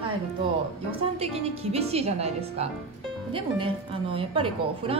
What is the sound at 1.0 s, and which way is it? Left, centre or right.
A woman's voice, centre.